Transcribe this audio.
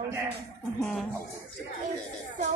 It's so.